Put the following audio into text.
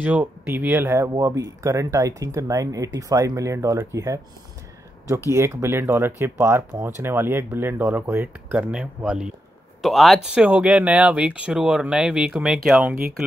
जो TVL है वो अभी current I think 985 million dollar की है, जो कि 1 बिलियन डॉलर के पार पहुंचने वाली है, 1 बिलियन डॉलर को हिट करने वाली है। तो आज से हो गया नया वीक शुरू और नए वीक में क्या होंगी।